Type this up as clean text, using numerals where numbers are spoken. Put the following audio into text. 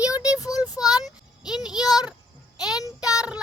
Beautiful fun in your entire.